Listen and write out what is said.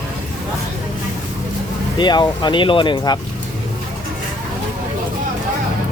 พี่เอานี้โลหนึ่งครับ